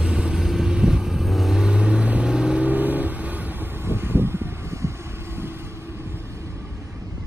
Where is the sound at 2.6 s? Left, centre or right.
Right.